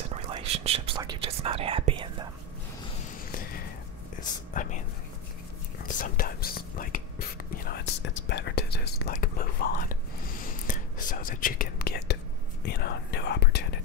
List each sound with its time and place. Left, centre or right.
0.1 s whispering: centre
4.2 s whispering: left
5.9 s whispering: left